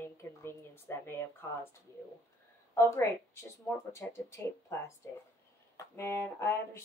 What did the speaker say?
Inconvenience that may have caused you. Oh great, just more protective tape plastic. Man, I understand.